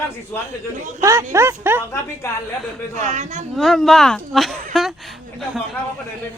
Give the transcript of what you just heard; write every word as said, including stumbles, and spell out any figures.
ตั้งสีสวนกันอยู่นี่ กองทัพพิการแล้วเดินไปทอง บ่ เจ้าของทัพเขาก็เดินไป